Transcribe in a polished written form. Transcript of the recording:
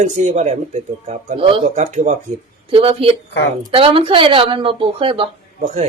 14 บ่ได้ มันเป็นตัวกลับ คันออกตัวกลับถือว่าผิด ถือว่าผิด ครับ แต่ว่ามันเคยแล้ว มันบ่ปู่เคยบ่ บ่เคย